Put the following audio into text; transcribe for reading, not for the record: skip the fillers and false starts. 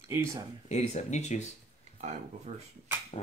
87. 87. You choose. I will go first.